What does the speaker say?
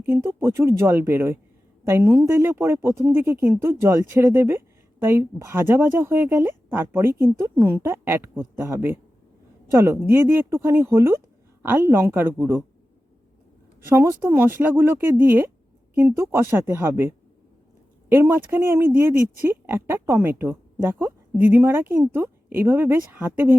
কিন্তু প্রচুর জল বেরোয়, তাই নুন দিলে পরে প্রথম দিকে কিন্তু জল ছেড়ে দেবে। তাই ভাজা ভাজা হয়ে গেলে তারপরেই কিন্তু নুনটা অ্যাড করতে হবে। চলো দিয়ে দিই একটুখানি হলুদ আর লঙ্কার গুঁড়ো। সমস্ত মশলাগুলোকে দিয়ে কিন্তু কষাতে হবে। এর মাঝখানে আমি দিয়ে দিচ্ছি একটা টমেটো। দেখো দিদিমারা কিন্তু এইভাবে বেশ হাতে ভেঙে।